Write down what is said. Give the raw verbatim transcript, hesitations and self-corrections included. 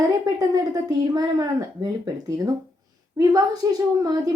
വളരെ പെട്ടെന്നെടുത്ത തീരുമാനമാണെന്ന് വെളിപ്പെടുത്തിയിരുന്നു. വിവാഹശേഷവും മാധ്യമ.